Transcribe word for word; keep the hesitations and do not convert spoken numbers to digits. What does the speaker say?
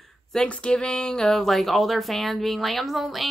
Thanksgiving of like all their fans being like, I'm so